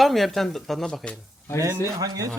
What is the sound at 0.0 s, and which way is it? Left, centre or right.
Speech, centre.